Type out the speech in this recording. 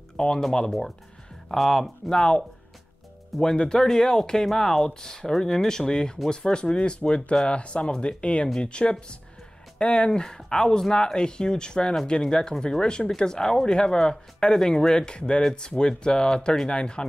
on the motherboard. Now, when the 30L came out, initially was first released with some of the AMD chips, and I was not a huge fan of getting that configuration because I already have a editing rig that it's with 3900